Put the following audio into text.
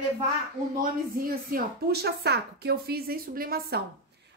Levar um nomezinho assim, ó, puxa saco, que eu fiz em sublimação.